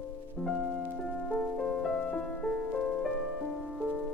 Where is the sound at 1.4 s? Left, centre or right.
Centre.